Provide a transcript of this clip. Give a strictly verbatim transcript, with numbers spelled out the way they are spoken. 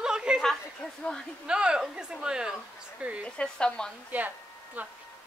You have to kiss mine. No, I'm kissing my own. Screw you. It says someone's. Yeah, left.